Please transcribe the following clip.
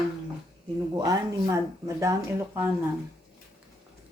Dinuguan ni Madam Ilocana.